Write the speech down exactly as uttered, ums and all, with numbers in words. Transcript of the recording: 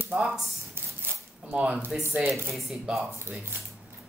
Box. Come on, please say a K-Seed box, please.